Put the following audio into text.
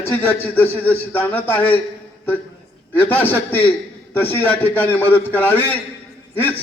ज्याची ज्याची जशी जशी दानत आहे यथाशक्ती तशी या ठिकाणी मदत करावी हीच.